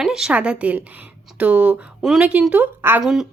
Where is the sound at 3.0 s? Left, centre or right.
Centre.